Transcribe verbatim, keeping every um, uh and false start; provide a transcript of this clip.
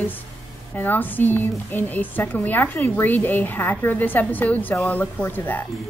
And I'll see you in a second. We actually raid a hacker this episode, so I look forward to that.